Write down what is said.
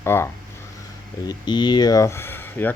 А. І як